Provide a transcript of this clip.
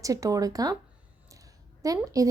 ഇട്ട് കൊടുക്കാം. Then ഇത്.